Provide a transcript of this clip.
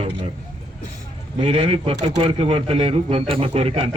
ఉన్నారు. మీరేమి కొత్త కోరిక కోరతలేరు, గొంతమ్మ కోరిక అంత.